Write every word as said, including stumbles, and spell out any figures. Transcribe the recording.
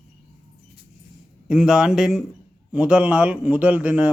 இந்த ஆண்டின் முதல் நாள் முதல் தின.